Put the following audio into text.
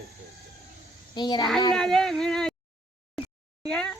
நீங்க நல்லா சாமிநாதே மீனாட்சி.